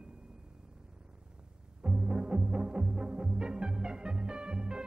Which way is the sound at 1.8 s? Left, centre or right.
Right.